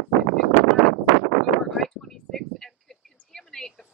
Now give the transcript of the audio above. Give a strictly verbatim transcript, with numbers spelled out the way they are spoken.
If it collapsed over I twenty-six and could contaminate the